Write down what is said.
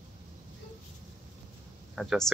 Adjust.